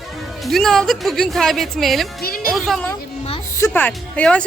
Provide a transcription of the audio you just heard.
Dün aldık, bugün kaybetmeyelim. Benim de O zaman gözlerim var. Süper. Yavaş.